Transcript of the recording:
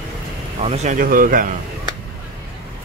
好，那现在就喝喝看啊。